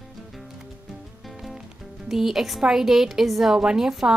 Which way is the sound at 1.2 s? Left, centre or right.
Centre.